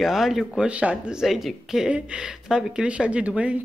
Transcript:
Alho, com chá de não sei de quê, sabe? Aquele chá de doente.